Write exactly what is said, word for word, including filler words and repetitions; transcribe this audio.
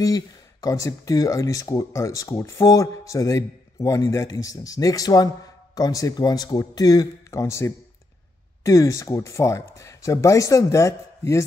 Concept two only scored, uh, scored four, so they won in that instance. Next one, concept one scored two, concept two scored five. So based on that, here's